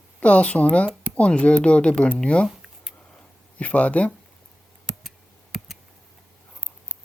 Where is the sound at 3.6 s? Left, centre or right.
Left.